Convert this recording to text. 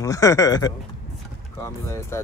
Call me last.